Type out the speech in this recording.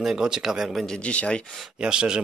Ciekawe jak będzie dzisiaj. Ja szczerze